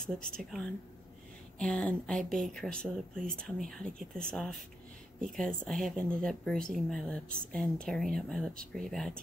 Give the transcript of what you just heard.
Lipstick on, and I begged Crystal to please tell me how to get this off because I have ended up bruising my lips and tearing up my lips pretty bad.